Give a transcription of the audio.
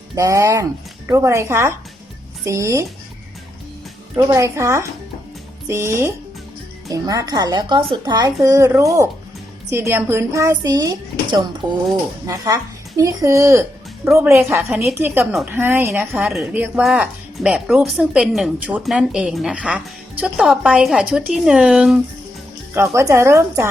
แดง รูปอะไรคะ สี รูปอะไรคะ สี เก่งมากค่ะ แล้วก็สุดท้ายคือรูป สี่เหลี่ยมผืนผ้าสีชมพูนะคะ นี่คือรูปเลขาคณิตที่กำหนดให้นะคะ หรือเรียกว่าแบบรูปซึ่งเป็น 1 ชุดนั่นเองนะคะ ชุดต่อไปค่ะชุดที่ 1 เราก็จะเริ่มจา